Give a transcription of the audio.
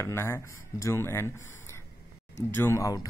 करना है zoom and zoom out.